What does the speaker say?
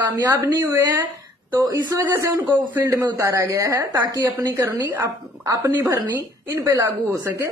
कामयाब नहीं हुए हैं, तो इस वजह से उनको फील्ड में उतारा गया है ताकि अपनी करनी अपनी भरनी इन पे लागू हो सके।